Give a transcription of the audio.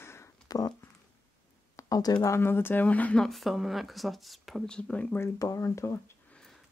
But I'll do that another day when I'm not filming it, because that's probably just like really boring to watch.